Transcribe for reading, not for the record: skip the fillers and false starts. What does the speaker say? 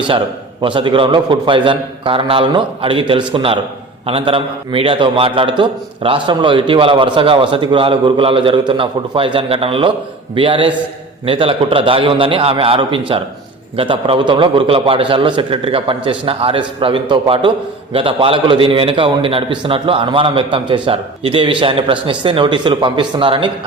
చేశారు. వసతి గృహంలో ఫుడ్ పాయిజన్ కారణాలను అడిగి తెలుసుకున్నారు. అనంతరం మీడియాతో మాట్లాడుతూ రాష్ట్రంలో ఇటీవల వరుసగా వసతి గృహాలు, గురుకులాల్లో జరుగుతున్న ఫుడ్ పాయిజన్ ఘటనలో బీఆర్ఎస్ నేతల కుట్ర దాగి ఉందని ఆమె ఆరోపించారు. గత ప్రభుత్వంలో గురుకుల పాఠశాలలో సెక్రటరీగా పనిచేసిన ఆర్ఎస్ ప్రవీణ్తో పాటు గత పాలకులు దీని వెనుక ఉండి నడిపిస్తున్నట్లు అనుమానం వ్యక్తం చేశారు. ఇదే విషయాన్ని ప్రశ్నిస్తే నోటీసులు పంపిస్తున్నారని.